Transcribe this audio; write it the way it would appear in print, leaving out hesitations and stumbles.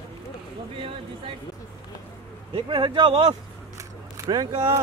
एक मिनट हट जाओ बॉस। प्रियंका।